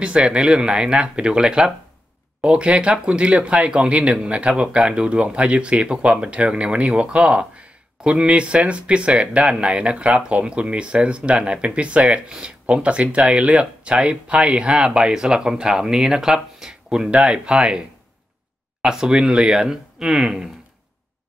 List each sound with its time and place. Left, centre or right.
0.0 s speech: right